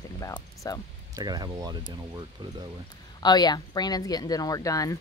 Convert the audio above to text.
About. So I got to have a lot of dental work, put it that way. Oh yeah, Brandon's getting dental work done.